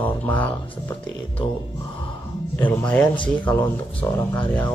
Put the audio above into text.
Normal seperti itu. Ya lumayan sih kalau untuk seorang karyawan.